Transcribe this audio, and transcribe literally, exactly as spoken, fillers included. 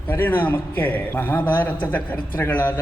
ಪರಿಣಾಮಕ್ಕೆ ಮಹಾಭಾರತದ ಕರ್ತೃಗಳಾದ.